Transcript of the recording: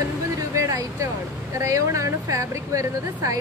9 രൂപയുടെ ഐറ്റം ആണ്. റയോൺ ആണ് ഫാബ്രിക് വരുന്നത്. സൈഡ്